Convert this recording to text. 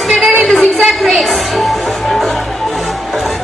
Winner in the zigzag race.